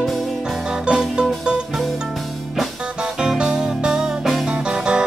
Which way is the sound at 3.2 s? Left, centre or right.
Centre.